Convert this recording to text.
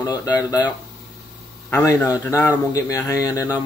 Update it out. I mean, tonight I'm gonna get me a hand and I'm